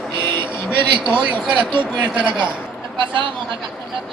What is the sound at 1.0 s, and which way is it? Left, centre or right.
A man's voice, right.